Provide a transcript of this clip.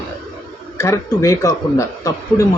Correct way కాకుండా తప్పుడు.